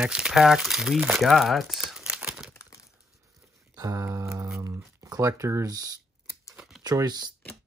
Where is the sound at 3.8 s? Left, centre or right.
Right.